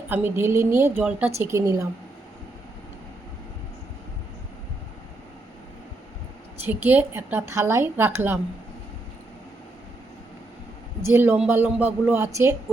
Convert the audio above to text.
আমি ঢেলে নিয়ে জলটা ছেঁকে নিলাম। ছেঁকে একটা থালায় রাখলাম। যে লম্বা লম্বাগুলো আছে।